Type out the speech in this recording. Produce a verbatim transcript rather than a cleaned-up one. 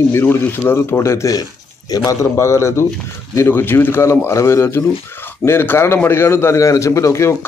మీరు కూడా చూస్తున్నారు, తోట అయితే ఏమాత్రం బాగాలేదు. దీని ఒక జీవితకాలం అరవై రోజులు. నేను కారణం అడిగాను, దానికి ఆయన చెప్పిన ఒకే ఒక్క.